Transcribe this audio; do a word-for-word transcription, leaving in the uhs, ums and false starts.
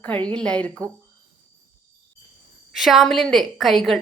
കഴിയില്ലായിരിക്കും. ഷാമിലിന്റെ കൈകൾ.